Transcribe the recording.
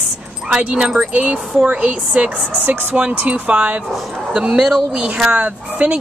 ID number A4866125. The middle we have